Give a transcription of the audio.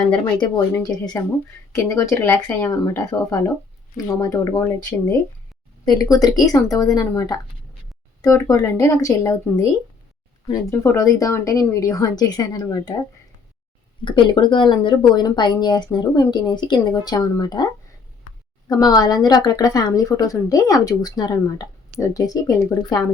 అందరం అయితే భోజనం చేసేసాము. కిందకి వచ్చి రిలాక్స్ అయ్యామన్నమాట సోఫాలో. ఇంకో మా తోటికోడలు వచ్చింది. పెళ్లి కూతురికి సొంత వదిన అనమాట. తోటికోడలు అంటే నాకు చెల్లి అవుతుంది. మన ఇద్దరం ఫోటో దిగుదామంటే నేను వీడియో ఆన్ చేశాను అనమాట. ఇంకా పెళ్లి కొడుకు వాళ్ళందరూ భోజనం పైన చేస్తున్నారు. మేము తినేసి కిందకి వచ్చామన్నమాట. ఇంకా మా వాళ్ళందరూ అక్కడక్కడ ఫ్యామిలీ ఫొటోస్ ఉంటే అవి చూస్తున్నారనమాట. ఇది వచ్చేసి పెళ్లి కొడుకు ఫ్యామిలీ.